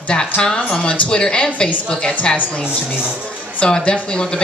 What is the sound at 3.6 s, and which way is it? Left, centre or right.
Speech, centre.